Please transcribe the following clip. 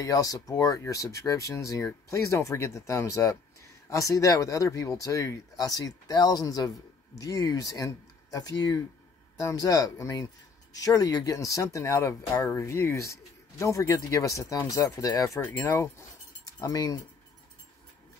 Y'all support, your subscriptions, and your please don't forget the thumbs up. I see that with other people too. I see thousands of views and a few thumbs up. I mean, surely you're getting something out of our reviews. Don't forget to give us a thumbs up for the effort, you know. I mean,